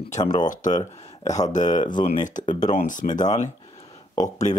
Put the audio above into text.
Kamrater hade vunnit bronsmedalj och blivit.